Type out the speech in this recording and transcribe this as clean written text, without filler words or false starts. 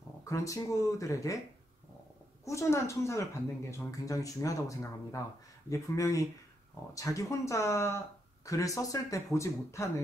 그런 친구들에게 꾸준한 첨삭을 받는 게 저는 굉장히 중요하다고 생각합니다. 이게 분명히 자기 혼자 글을 썼을 때 보지 못하는